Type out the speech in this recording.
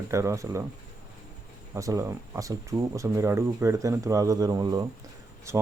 కట్టారు అసలు. అసలు అసలు మీరు అడుగు పెడితేనే త్రాగుదూరంలో.